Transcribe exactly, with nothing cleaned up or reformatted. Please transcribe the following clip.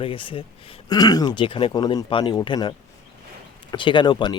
গেছে, যেখানে কোনোদিন পানি ওঠে না সেখানেও পানি।